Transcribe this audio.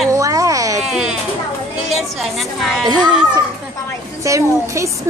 Ouais. เรียนสวยนะคะ C'est Christmas.